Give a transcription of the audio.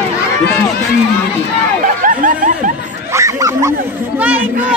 Ditambahkan.